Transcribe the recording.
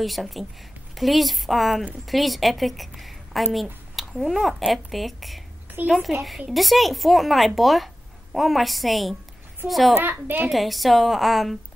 You something. Please, please, Epic. I mean, well, not Epic. Please, don't play. Epic. This ain't Fortnite, boy. What am I saying? So, okay, so.